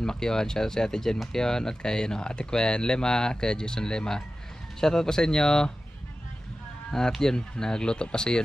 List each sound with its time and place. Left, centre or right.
0.0 s speech: left
7.1 s speech: centre